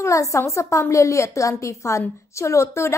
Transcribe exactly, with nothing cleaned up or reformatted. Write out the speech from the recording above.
Làn sóng spam lia lịa từ anti-fan, Triệu Lộ Tư đã.